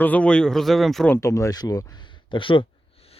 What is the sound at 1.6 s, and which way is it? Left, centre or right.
Speech, left.